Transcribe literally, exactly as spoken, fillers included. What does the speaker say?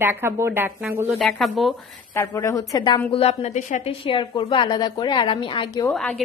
দেখাবো, ডাকনাগুলো দেখাবো, তারপরে হচ্ছে দামগুলো আপনাদের সাথে শেয়ার করব আলাদা করে। আর আমি আগেও আগে।